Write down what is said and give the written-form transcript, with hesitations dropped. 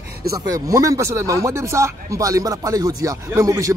E sa fè mwen menm pèsonèlman, ou mande m sa, m pale, m pa t ap pale jodi a, men m oblije.